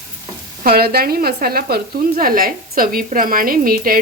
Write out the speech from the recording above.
हळद आणि मसाला परतून झालाय. चवीप्रमाणे मीठ ॲड.